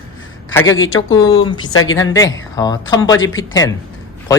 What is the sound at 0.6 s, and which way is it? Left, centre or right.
Speech, left.